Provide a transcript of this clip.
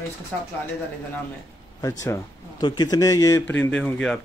इसका सब का अलग अलग नाम है। अच्छा, तो कितने ये परिंदे होंगे आप?